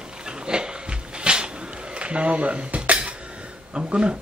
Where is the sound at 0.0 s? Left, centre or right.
Right.